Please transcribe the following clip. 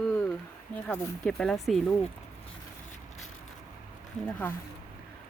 นี่ค่ะบุ๋มเก็บไปแล้ว4ลูก นี่นะคะ